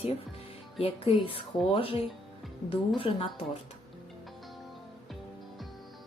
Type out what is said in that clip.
Який схожий дуже на торт.